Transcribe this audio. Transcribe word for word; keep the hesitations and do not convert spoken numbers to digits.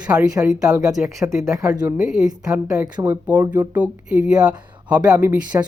সারি সারি তাল গাছ একসাথে দেখার জন্য। এই স্থানটা একসময় পর্যটক এরিয়া হবে আমি বিশ্বাস।